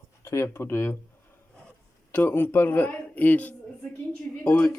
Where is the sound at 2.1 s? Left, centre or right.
Left.